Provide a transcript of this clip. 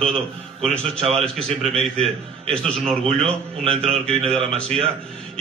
Todo con estos chavales que siempre me dice: "Esto es un orgullo", un entrenador que viene de la Masía.